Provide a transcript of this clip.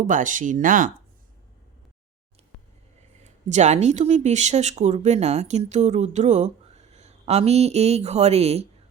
ভালোবাসি না। জানি তুমি বিশ্বাস করবে না, কিন্তু রুদ্র, আমি এই ঘরে।